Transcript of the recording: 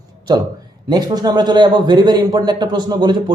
চলো নেক্সট প্রশ্ন আমরা চলে যাবো। Very very important একটা প্রশ্ন বলেছে।